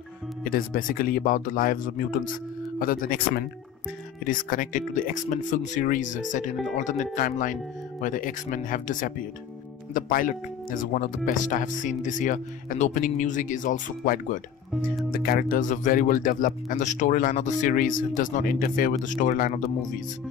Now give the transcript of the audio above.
It is basically about the lives of mutants other than X-Men. It is connected to the X-Men film series set in an alternate timeline where the X-Men have disappeared. The pilot is one of the best I have seen this year, and the opening music is also quite good. The characters are very well developed, and the storyline of the series does not interfere with the storyline of the movies.